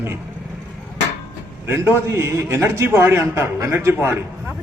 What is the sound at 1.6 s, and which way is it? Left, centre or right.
A man's voice, right.